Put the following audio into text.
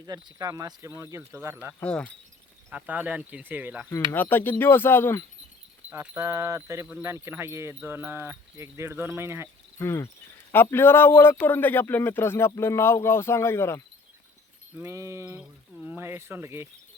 घरची कामं असल्यामुळे गेलतो घरला. आता आलो आणखीन सेवेला. आता किती दिवस आहे अजून? आता तरी पण आणखीन हाय 1-1.5-2 महिने आहे. आपली जरा ओळख करून द्या की आपल्या मित्रासनी, आपलं नाव गाव सांगा की जरा. मी महेश सोंडगे.